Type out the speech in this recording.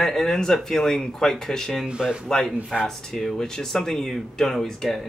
It ends up feeling quite cushioned, but light and fast too, which is something you don't always get in